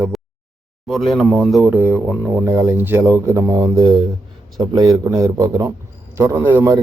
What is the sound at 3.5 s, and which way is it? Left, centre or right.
Speech, right.